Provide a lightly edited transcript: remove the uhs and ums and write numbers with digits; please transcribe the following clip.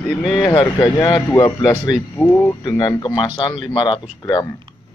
Ini harganya 12.000 dengan kemasan 500 gram.